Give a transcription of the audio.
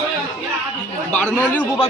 বারনৌলির উপপাদ্য।